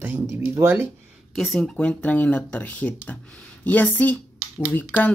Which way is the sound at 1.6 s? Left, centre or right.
Centre.